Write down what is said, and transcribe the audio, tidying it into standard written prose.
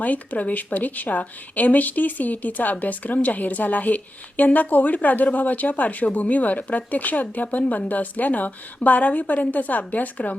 सामायिक प्रवेश परीक्षा MHT CETचा अभ्यासक्रम जाहीर झाला आहे. यंदा कोविड प्रादुर्भावाच्या पार्श्वभूमीवर प्रत्यक्ष अध्यापन बंद असल्यानं 12वीपर्यंतचा अभ्यासक्रम.